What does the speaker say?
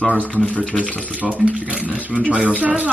Zara's coming for a taste test as well. Thank you for getting this. We're going to try yours first.